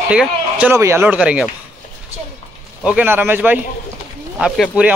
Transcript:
ठीक है, चलो भैया लोड करेंगे अब। ओके ना रमेश भाई, आपके पूरी।